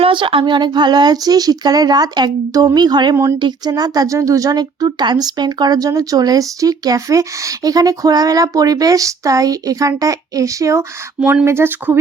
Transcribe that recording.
আছো, আমি অনেক ভালো আছি। শীতকালের রাত, একদমই ঘরে মন টিকছে না, তার জন্য দুজন একটু টাইম স্পেন্ড করার জন্য চলে এসেছি ক্যাফে। এখানে খোলামেলা পরিবেশ, তাই এখানটা এসেও মন মেজাজ খুবই।